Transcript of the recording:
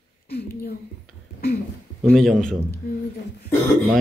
0. 음의 정수. 음의 정수.